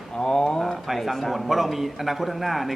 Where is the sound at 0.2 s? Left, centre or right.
Centre.